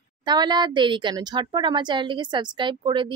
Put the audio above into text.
তাহলে আর দেরি কেন, ঝটপট আমার চ্যানেলটিকে সাবস্ক্রাইব করে দিন।